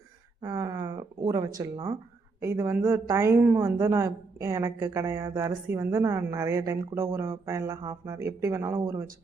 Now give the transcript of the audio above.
ஊற வச்சிடலாம். இது வந்து டைம் வந்து நான் எனக்கு கிடையாது. அரிசி வந்து நான் நிறைய டைம் கூட ஊற வைப்பேன், இல்லை half an hour எப்படி வேணாலும் ஊற வச்சுக்கலாம்.